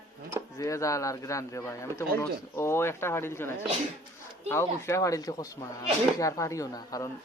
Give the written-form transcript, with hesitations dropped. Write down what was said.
যে জাল আর গ্রান রে ভাই, আমি তো মনে হচ্ছে ও একটা ফাড়িলছে না, আও গুসা ফাড়িলছে খসমা, আমি আর ফাড়িও না, কারণ।